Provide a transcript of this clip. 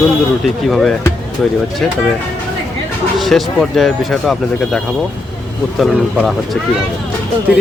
তন্দুর রুটি কিভাবে তৈরি হচ্ছে, তবে শেষ পর্যায়ের বিষয়টা আপনাদেরকে দেখাবো, উত্তোলন করা হচ্ছে কিভাবে।